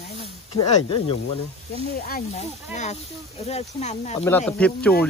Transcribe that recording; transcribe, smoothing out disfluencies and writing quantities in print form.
គ្នាឯងទេខ្ញុំនេះ ខ្ញុំមើលអញមែនណារាល់ឆ្នាំណា អត់មានលទ្ធភាពជួល។